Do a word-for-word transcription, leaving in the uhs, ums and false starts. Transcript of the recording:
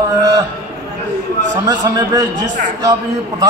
समय समय पे जिसका भी प्रधान।